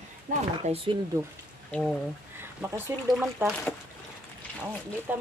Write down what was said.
Naman tay sweldo. Oh, makasweldo man ta. Oh, di ta.